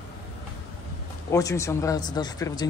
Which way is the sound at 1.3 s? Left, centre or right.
Centre.